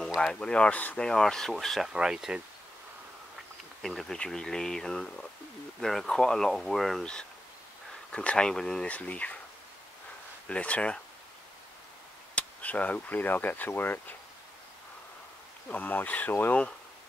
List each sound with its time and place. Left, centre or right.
0.2 s speech: centre
1.0 s speech: centre
1.9 s speech: centre
3.8 s speech: centre
10.5 s speech: centre
12.4 s speech: left
15.7 s speech: left